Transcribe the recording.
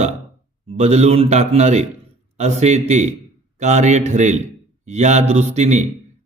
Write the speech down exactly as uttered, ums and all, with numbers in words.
बदलून टाकणारे असे ते कार्य ठरेल. या दृष्टीने.